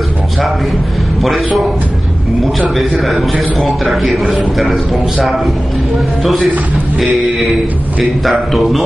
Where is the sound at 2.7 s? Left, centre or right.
Centre.